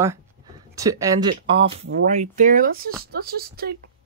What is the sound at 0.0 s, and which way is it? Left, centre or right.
Speech, centre.